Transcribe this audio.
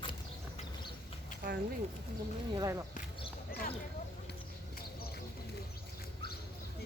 การวิ่งมันไม่มีอะไรหรอก